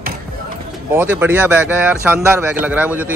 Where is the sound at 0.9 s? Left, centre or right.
Centre.